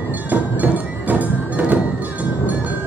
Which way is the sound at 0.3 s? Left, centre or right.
Right.